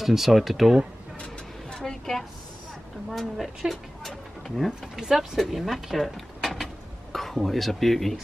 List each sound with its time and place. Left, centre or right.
0.0 s speech: centre
1.2 s vehicle: centre
3.1 s speech: centre
5.0 s speech: centre